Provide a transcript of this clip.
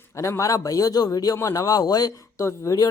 અને મારા ભાઈઓ જો વિડીયોમાં નવા હોય તો વિડીયો.